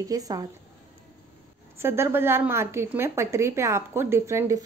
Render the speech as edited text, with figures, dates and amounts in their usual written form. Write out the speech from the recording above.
के साथ। सदर बाजार मार्केट में पटरी पे आपको डिफरेंट।